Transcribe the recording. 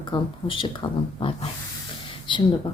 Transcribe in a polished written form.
Kalın. Hoşça kalın. Bay bay. Şimdi bak.